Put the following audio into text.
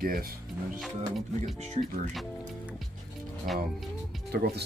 Gas, and I just want to make it a street version. Took off the